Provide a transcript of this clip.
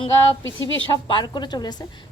গঙ্গা পৃথিবী সব পার করে চলেছে।